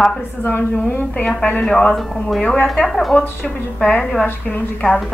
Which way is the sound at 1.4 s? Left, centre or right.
Left.